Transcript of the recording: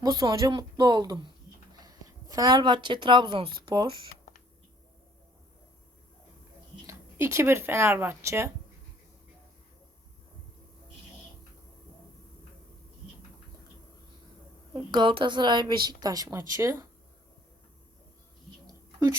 Bu sonuca mutlu oldum. Fenerbahçe Trabzonspor 2-1 Fenerbahçe. Galatasaray Beşiktaş maçı.